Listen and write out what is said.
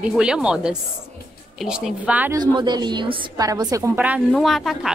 De Julia Modas. Eles têm vários modelinhos para você comprar no atacado.